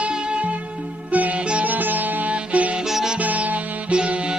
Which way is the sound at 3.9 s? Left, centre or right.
Right.